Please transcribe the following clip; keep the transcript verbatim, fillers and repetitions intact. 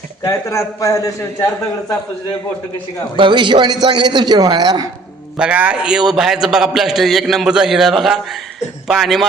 काय तर हात पाय आल्याशिवाय चार दगड चापसले बोट कशी गावायची. भविष्यवाणी चांगली आहे तुमची म्हणा. बघा, ये बाहेरचं बघा, प्लास्टर एक नंबर झालेला आहे बघा. पाणी.